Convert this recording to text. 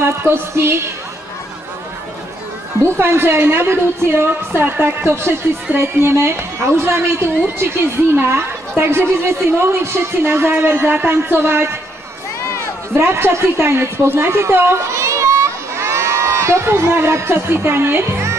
Sladkosti. Dúfam, že aj na budúci rok sa takto všetci stretneme a už vám je tu určite zima, takže by sme si mohli všetci na záver zatancovať vrabčací tanec. Poznáte to? Kto pozná vrabčací tanec?